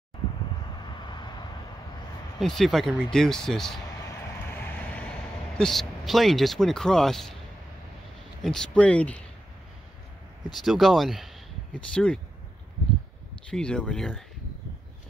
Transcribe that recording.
Let's see if I can reduce this. This plane just went across and sprayed. It's still going. It's through the trees over there.